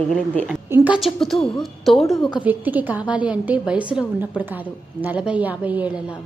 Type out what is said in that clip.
మిగిలింది. ఇంకా చెప్పుతూ, తోడు ఒక వ్యక్తికి కావాలి అంటే వయసులో ఉన్నప్పుడు కాదు, 40-50 ఏళ్ల.